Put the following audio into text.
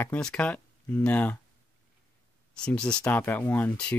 Miscut? No. Seems to stop at 1, 2,